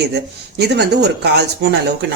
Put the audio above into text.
இது வந்து ஒரு 1/4 ஸ்பூன் அளவுக்கு.